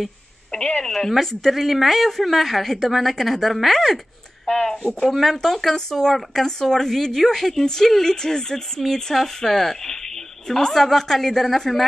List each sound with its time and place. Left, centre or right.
0.5 s telephone: centre
0.8 s a sound: centre
1.2 s a woman's voice: centre